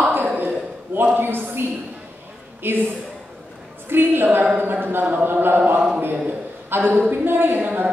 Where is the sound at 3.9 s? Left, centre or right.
Right.